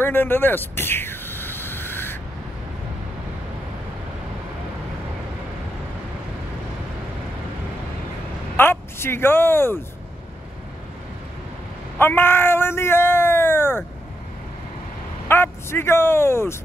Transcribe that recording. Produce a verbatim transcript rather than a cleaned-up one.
Turn into this. Up she goes. A mile in the air. Up she goes.